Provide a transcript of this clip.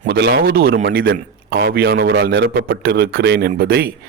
முதலாவது ஒரு மனிதன் ஆவியானவரால் நிரப்பப்பட்டிருக்கிறேன் என்பதை